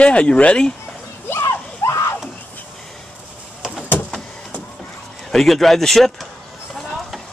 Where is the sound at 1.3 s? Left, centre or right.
Left.